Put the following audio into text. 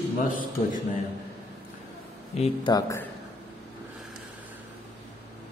Восточная. Итак.